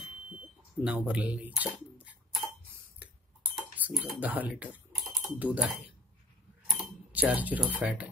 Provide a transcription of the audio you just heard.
नाव भरलेलं नाही, 4 नंबर. समजा 10 लिटर दूध आहे, 40 फॅट आहे.